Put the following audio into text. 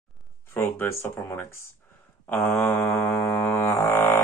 Throat-based subharmonics.